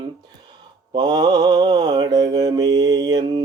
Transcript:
பாடகமே.